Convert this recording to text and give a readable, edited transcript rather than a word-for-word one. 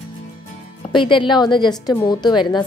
അപ്പോൾ ഇതെല്ലാം ഒന്ന് ജസ്റ്റ് മൂത്ത് വരുന്ന